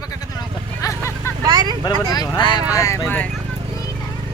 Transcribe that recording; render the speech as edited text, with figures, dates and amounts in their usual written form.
Bye. ಬರೋಬರ್. Bye bye.